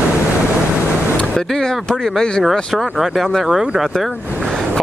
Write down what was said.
They do have a pretty amazing restaurant right down that road right there.